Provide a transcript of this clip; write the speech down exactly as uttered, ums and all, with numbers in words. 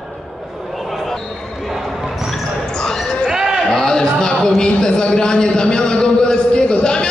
Ale znakomite zagranie Damiana Gągolewskiego. Damian